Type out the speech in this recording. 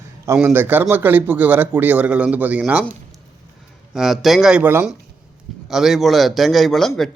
அவங்க இந்த கர்ம கழிப்புக்கு வரக்கூடியவர்கள் வந்து பார்த்திங்கன்னா தேங்காய் பழம், அதே போல் தேங்காய் பழம்,